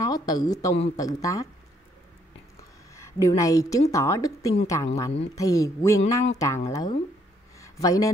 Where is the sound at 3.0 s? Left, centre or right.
Centre.